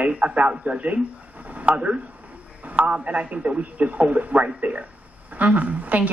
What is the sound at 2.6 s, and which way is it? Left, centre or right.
Music, right.